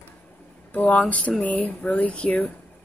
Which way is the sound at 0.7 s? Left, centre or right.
Centre.